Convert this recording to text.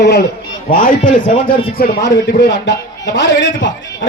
வாய்ப்பில் 7 6 6 மாடு வெட்டி போடு ஒரு அண்டா. இந்த மாடு வெளியேத்துப்பா.